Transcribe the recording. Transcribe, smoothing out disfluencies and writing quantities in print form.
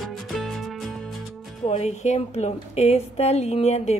Por ejemplo, esta línea de